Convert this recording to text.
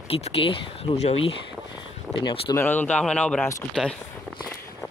Kytky růžový. Teď nějak se to jmenuje tamhle na obrázku, to je.